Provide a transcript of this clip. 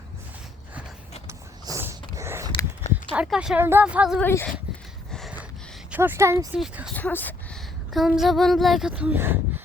Arkadaşlar, daha fazla böyle shorts gelmesini istiyorsanız kanalımıza abone olup like atmayı.